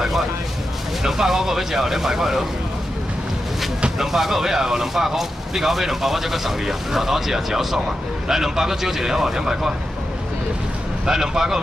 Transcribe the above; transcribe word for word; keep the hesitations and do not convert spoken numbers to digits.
百块，两百块阁欲食，两百块咯。两百个欲来无？两百块，你共我买两百，我才阁送你啊。老头食食好爽啊！来两百个少一个好无？两百块。来两百个。